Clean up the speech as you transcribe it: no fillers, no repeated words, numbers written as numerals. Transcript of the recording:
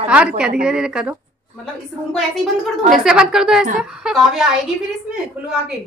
और क्या, धीरे धीरे करो। मतलब इस रूम को ऐसे ही बंद कर दूं? ऐसे बंद कर दो ऐसे। काव्या आएगी फिर इसमें खुलवा के।